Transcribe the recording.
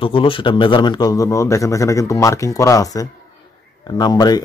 হলো সেটা মেজারমেন্ট করার জন্য। দেখেন এখানে কিন্তু মার্কিং করা আছে, নাম্বারে।